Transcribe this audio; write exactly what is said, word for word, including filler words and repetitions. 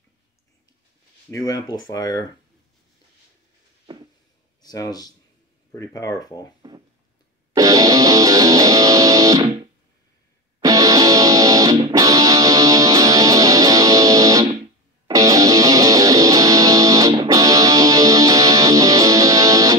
New amplifier. Sounds pretty powerful.